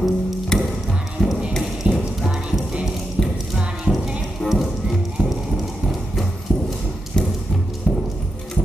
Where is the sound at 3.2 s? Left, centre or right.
Centre.